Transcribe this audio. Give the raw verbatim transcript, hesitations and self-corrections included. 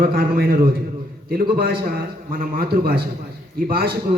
గర్వకారణమైన రోజు. తెలుగు భాష మన మాతృభాష. ఈ భాషకు.